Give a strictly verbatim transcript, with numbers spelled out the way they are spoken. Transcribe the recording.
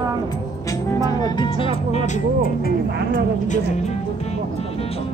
이만 원 밀쳐갖고 가지고 안 하라고 운전해.